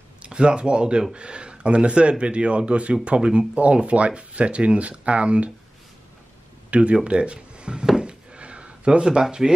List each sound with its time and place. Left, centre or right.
0.2 s speech: right
6.7 s speech: right
8.0 s a sound: right